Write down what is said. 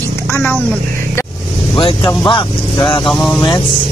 Anaon man. Welcome back, mga kamoments.